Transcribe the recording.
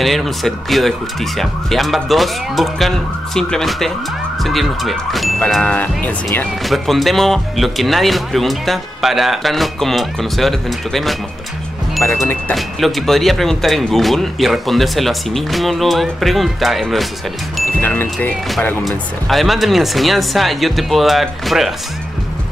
Tener un sentido de justicia. Y ambas dos buscan simplemente sentirnos bien. Para enseñar. Respondemos lo que nadie nos pregunta para mostrarnos como conocedores de nuestro tema, como expertos. Para conectar. Lo que podría preguntar en Google y respondérselo a sí mismo lo pregunta en redes sociales. Y finalmente, para convencer. Además de mi enseñanza, yo te puedo dar pruebas.